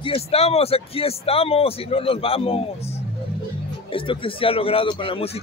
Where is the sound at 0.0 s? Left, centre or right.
Left.